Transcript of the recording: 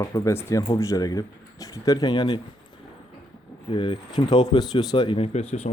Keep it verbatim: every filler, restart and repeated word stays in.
Farklı besleyen hobicilere gidip, çiftlik derken yani e, kim tavuk besliyorsa, inek besliyorsa.